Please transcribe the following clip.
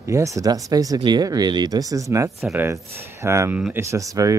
Yeah, so that's basically it really. This is Nazareth. It's just very,